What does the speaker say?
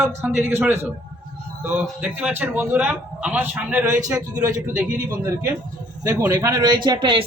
শান্তি, এদিকে সরেছো। তো দেখতে পাচ্ছেন বন্ধুরা, আমার সামনে রয়েছে কি কি রয়েছে একটু দেখিয়ে দিই বন্ধুদেরকে। দেখুন, এখানে রয়েছে একটা।